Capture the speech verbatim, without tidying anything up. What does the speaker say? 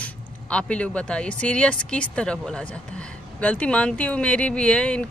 आप ही लोग बताइए, सीरियस किस तरह बोला जाता है? गलती मानती हूँ मेरी भी है, इन।